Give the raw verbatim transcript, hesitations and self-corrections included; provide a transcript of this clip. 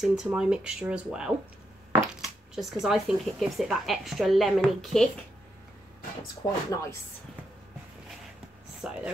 Into my mixture as well, just because I think it gives it that extra lemony kick. It's quite nice. So there.